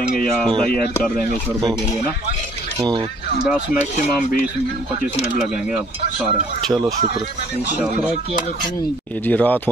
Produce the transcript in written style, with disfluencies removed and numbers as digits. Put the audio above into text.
या दही ऐड कर देंगे शोरबे के लिए ना। बस मैक्सिमम 20-25 मिनट लगेंगे अब सारे। चलो शुक्र। इंशाअल्लाह। ये जी रात।